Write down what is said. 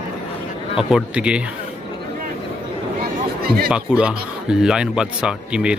অপরদিকে বাঁকুড়া লায়ন বাদশাহ টিমের।